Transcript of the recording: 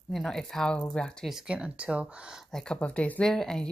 you know, if how it will react to your skin until like a couple of days later, and